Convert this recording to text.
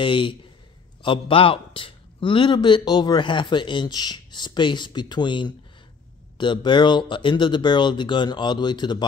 A about little bit over half an inch space between the barrel, end of the barrel of the gun all the way to the